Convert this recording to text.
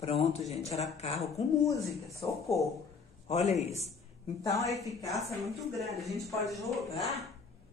Pronto, gente, era carro com música, socorro. Olha isso. Então, a eficácia é muito grande. A gente pode jogar.